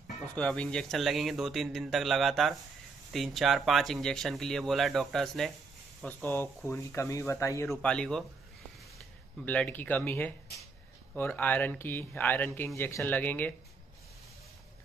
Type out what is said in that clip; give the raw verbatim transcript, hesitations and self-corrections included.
उसको अब इंजेक्शन लगेंगे दो तीन दिन तक लगातार, तीन चार पाँच इंजेक्शन के लिए बोला है डॉक्टर्स ने। उसको खून की कमी भी बताई है रूपाली को, ब्लड की कमी है और आयरन की आयरन के इंजेक्शन लगेंगे।